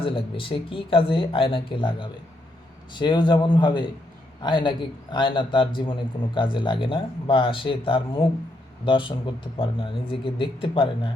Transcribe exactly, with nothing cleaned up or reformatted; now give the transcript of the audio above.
লাগবে, সে কি কাজে আয়নাকে লাগাবে? সেও যেমনভাবে আয়নাকে, আয়না তার জীবনে কোনো কাজে লাগে না, বা সে তার মুখ দর্শন করতে পারে না, নিজেকে দেখতে পারে না।